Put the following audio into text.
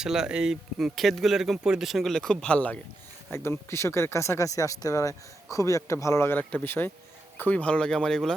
আসলে এই ক্ষেতগুলো এরকম পরিদর্শন করলে খুব ভালো লাগে, একদম কৃষকের কাছাকাছি আসতে পারে, খুবই একটা ভালো লাগার একটা বিষয়, খুবই ভালো লাগে আমার এগুলা।